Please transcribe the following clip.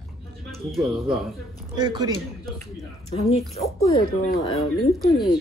진짜 여자. 여기 그림. 아니, 조금 해도 링컨이.